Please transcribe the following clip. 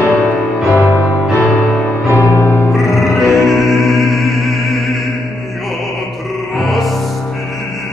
Rio.